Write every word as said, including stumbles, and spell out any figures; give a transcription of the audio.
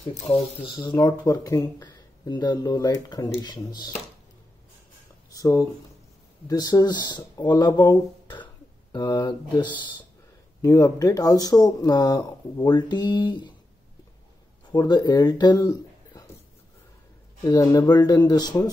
because this is not working in the low light conditions. So this is all about uh, this new update. Also, uh, VoLTE for the Airtel is enabled in this one.